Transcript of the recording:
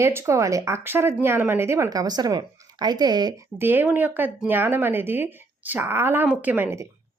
నేర్చుకోవాలి. అక్షర జ్ఞానం అనేది మనకు అవసరమే. అయితే దేవుని యొక్క జ్ఞానం అనేది చాలా ముఖ్యమైనది.